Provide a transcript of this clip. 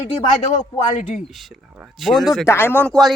ভাই, দেখো কোয়ালিটি বন্ধু, ডায়মন্ড কোয়ালিটি।